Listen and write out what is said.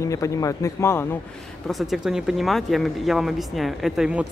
Меня понимают, но их мало, но просто те, кто не понимает, я вам объясняю, это.